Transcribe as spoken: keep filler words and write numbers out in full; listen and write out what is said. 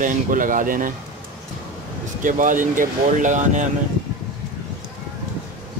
इनको लगा देना है। इसके बाद इनके बोल्ट लगाने हैं हमें।